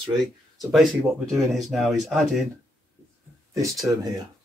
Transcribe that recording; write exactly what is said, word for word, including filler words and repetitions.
three. So basically what we're doing is now is adding this term here.